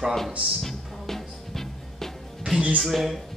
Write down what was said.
Promise. Promise. Pinky swear.